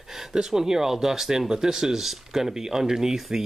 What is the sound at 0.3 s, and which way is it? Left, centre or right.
Speech, centre.